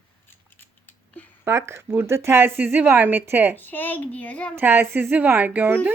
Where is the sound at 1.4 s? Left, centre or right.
Right.